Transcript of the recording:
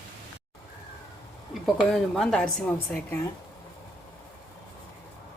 இப்போ கொஞ்சம் கொஞ்சமாக அந்த அரிசி மாவு சேர்க்கேன்.